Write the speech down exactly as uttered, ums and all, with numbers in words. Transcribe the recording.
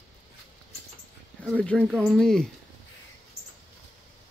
Have a drink on me.